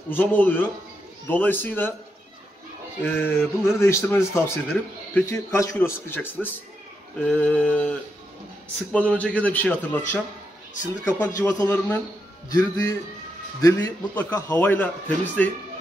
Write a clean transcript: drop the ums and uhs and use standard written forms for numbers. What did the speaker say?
Uzama oluyor. Dolayısıyla bunları değiştirmenizi tavsiye ederim. Peki kaç kilo sıkacaksınız? Sıkmadan önce gene bir şey hatırlatacağım. Silindir kapak cıvatalarının girdiği deliği mutlaka havayla temizleyin.